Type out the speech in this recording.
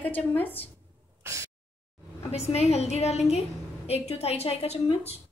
का चम्मच। अब इसमें हल्दी डालेंगे 1/4 चाय का चम्मच।